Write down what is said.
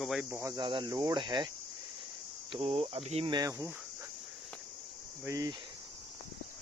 तो भाई बहुत ज़्यादा लोड है। तो अभी मैं हूँ भाई।